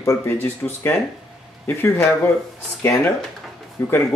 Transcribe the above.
Pages to scan. If you have a scanner, you can go.